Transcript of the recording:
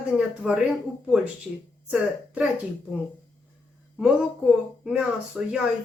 Тварин у Польщі. Це третій пункт. Молоко, м'ясо, яйця.